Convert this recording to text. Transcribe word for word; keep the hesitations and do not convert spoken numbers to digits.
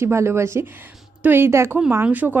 ভালোবাসি। তো এই দেখো মাংস।